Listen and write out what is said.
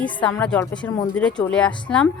আমরা জল্পেশের মন্দিরে চলে আসলাম।